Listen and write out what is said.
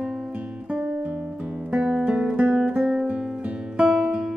(no speech)